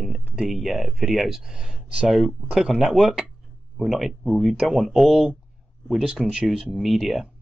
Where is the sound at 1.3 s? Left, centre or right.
Centre.